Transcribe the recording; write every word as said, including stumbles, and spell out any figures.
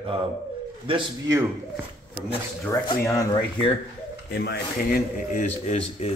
Uh, this view from this directly on right here, in my opinion, is, is, is.